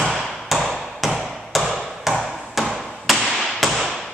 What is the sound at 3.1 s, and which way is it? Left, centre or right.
Tap, centre.